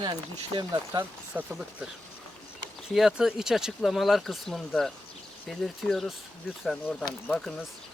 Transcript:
Güçlü Emlak'tan satılıktır. Fiyatı iç açıklamalar kısmında belirtiyoruz. Lütfen oradan bakınız.